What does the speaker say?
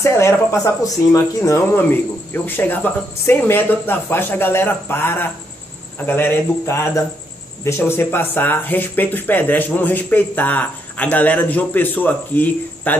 Acelera pra passar por cima. Aqui não, meu amigo. Eu chegava 100 metros da faixa, a galera para. A galera é educada. Deixa você passar. Respeita os pedestres, vamos respeitar. A galera de João Pessoa aqui tá.